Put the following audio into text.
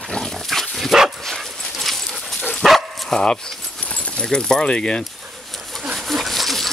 Hops. There goes Barley again.